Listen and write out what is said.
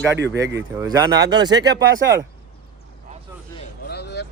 ગાડીઓ ભેગી થઈ. જાન આગળ છે કે પાછળ?